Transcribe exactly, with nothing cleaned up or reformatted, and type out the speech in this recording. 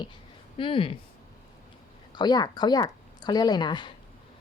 อืม เขาอยากเขาอยากเขาเรียกอะไรนะ